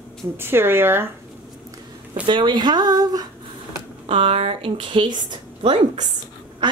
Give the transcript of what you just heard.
Interior. But there we have our encased Blinx.